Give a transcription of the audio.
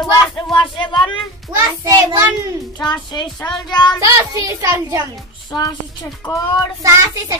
व से वन। व से वन। स से शलजम। स से शलजम। स से षटकोण। स से।